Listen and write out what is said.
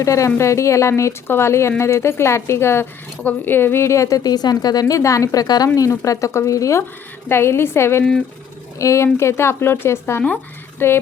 Embroidery ఎలా నేర్చుకోవాలి అన్నది అయితే క్లారిటీగా ఒక వీడియో అయితే తీశాను కదండి. దాని ప్రకారం నేను ప్రతి ఒక్క వీడియో డైలీ 7 AMకి అయితే అప్లోడ్ చేస్తాను. రేపు.